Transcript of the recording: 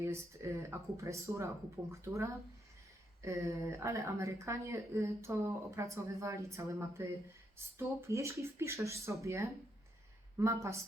Jest akupresura, akupunktura, ale Amerykanie to opracowywali całe mapy stóp. Jeśli wpiszesz sobie mapa